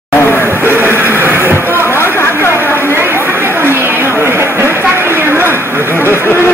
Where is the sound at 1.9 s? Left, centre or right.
Left.